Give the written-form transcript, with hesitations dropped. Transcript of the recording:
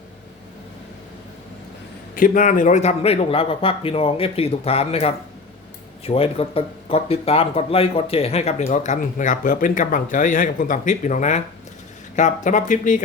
คลิปหน้านี่เราได้ทำได้ลงแล้วกับพักพี่น้อง FC ทุกฐานนะครับ ช่วยกดติดตามกดไลค์กดแชร์ให้กับในรถกันนะครับเพื่อเป็นกำลังใจให้กับคนทำคลิปพี่น้องนะ ครับสำหรับคลิปนี้